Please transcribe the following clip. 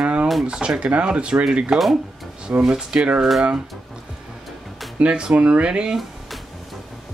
Now let's check it out. It's ready to go. So let's get our next one ready.